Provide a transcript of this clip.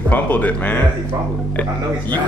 Fumbled it, man. Yeah, he fumbled it. I know he's mad.